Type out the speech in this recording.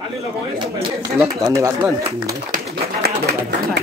ल धन्यवाद ल।